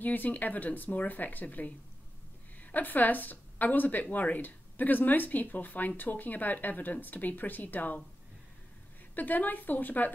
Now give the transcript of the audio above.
Using evidence more effectively. At first, I was a bit worried, because most people find talking about evidence to be pretty dull. But then I thought about